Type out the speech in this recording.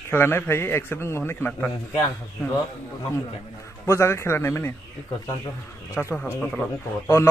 Khela nai phai accident hwnwi khna kha. Hwnkhe ang hospital ma phaikha. Bo jaga khela naimani? Iko Chanchu hospital. Chanchu hospital. O.